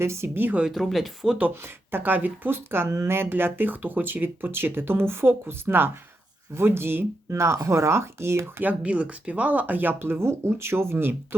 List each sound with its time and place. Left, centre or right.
0.0 s speech: right
0.7 s speech: centre
1.4 s speech: right
8.6 s speech: centre; by 11.3 s right